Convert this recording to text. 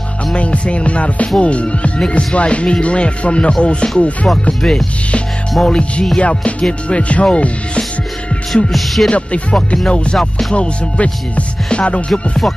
I maintain I'm not a fool. Niggas like me land from the old school, fuck a bitch. Marley G out to get rich hoes. Shooting shit up they fucking nose out for clothes and riches. I don't give a fuck.